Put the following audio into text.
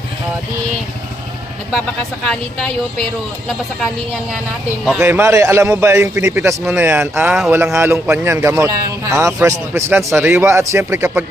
O, di, nagbabaka sakali tayo pero nabasakalian nga natin na Okay, Mare, alam mo ba yung pinipitas mo na yan? Ah, walang halong kwan yan, gamot. Walang halong gamot. Fresh na fresh lang, sariwa. At siyempre kapag